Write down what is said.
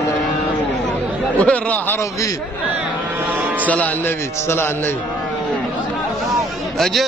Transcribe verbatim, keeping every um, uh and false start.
وين راح هرب فيه؟ صلاة على النبي، صلاة على النبي. أجي.